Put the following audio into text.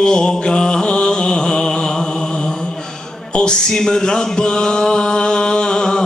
Boga osim raba.